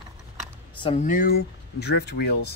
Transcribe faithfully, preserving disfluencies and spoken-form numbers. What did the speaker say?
Some new drift wheels.